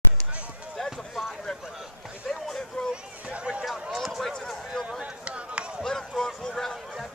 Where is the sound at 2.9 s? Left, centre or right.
Right.